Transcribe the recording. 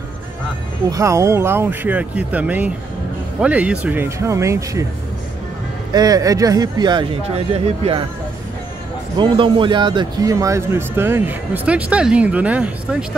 O Raon Launcher aqui também. Olha isso, gente, realmente é de arrepiar, gente, é de arrepiar. Vamos dar uma olhada aqui mais no stand. O stand tá lindo, né? O stand tá